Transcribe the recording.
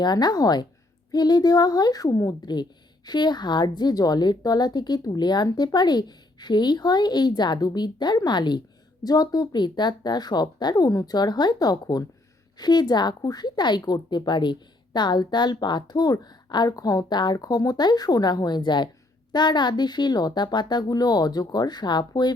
আনা হয়, ফেলে দেওয়া হয় সমুদ্রে। সে হাড় যে জলের তলা থেকে তুলে আনতে পারে সেই হয় এই জাদুবিদ্যার মালিক। যত প্রেতাত্মা সব তার অনুচর হয় তখন। সে যা খুশি তাই করতে পারে। তাল তাল পাথর আর তার ক্ষমতায় সোনা হয়ে যায়। তার আদেশে লতা পাতাগুলো অজগর সাপ হয়ে।